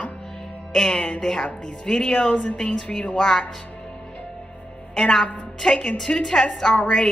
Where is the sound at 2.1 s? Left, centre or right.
Left.